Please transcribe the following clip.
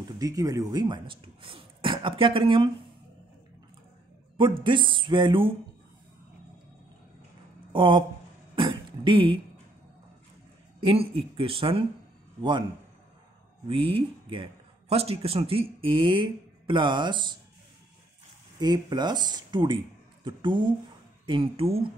तो d की value हो गई -2। अब क्या करेंगे हम, put this value of d in equation 1, we get first equation थी a plus 2d, तो 2 into